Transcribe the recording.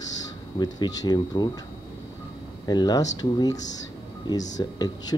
With which he improved, and last 2 weeks is actually.